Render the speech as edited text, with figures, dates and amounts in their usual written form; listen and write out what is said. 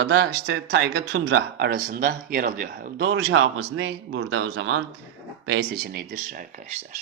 Da işte tayga tundra arasında yer alıyor. Doğru cevabımız ne? Burada o zaman B seçeneğidir arkadaşlar.